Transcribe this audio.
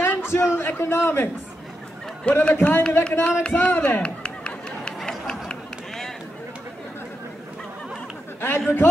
Financial economics. What other kind of economics are there? Agricultural.